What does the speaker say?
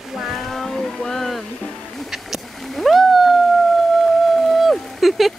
Wow. Woo!